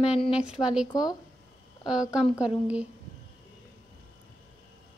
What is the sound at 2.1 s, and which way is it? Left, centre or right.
Speech, centre.